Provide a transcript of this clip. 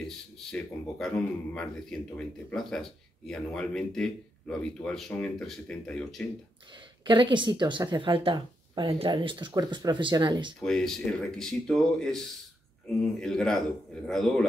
Se convocaron más de 120 plazas y anualmente lo habitual son entre 70 y 80. ¿Qué requisitos hace falta para entrar en estos cuerpos profesionales? Pues el requisito es el grado.